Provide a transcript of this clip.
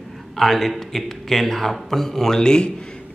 And it can happen only